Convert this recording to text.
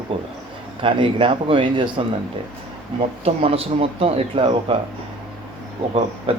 కానీ ఈ జ్ఞాపకం ఏం చేస్తుందంటే మొత్తం మనసును మొత్తం ఇట్లా ఒక ఒక పెద్ద.